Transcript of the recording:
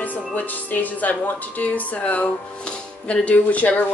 Of which stages I want to do, so I'm gonna do whichever